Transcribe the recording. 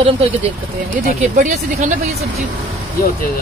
गर्म करके देखते हैं। ये देखिए बढ़िया से दिखाना भैया सब्जी। ये होती है।